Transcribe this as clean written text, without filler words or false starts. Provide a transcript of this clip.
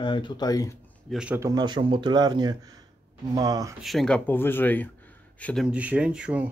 Tutaj jeszcze tą naszą motylarnię ma, sięga powyżej 70.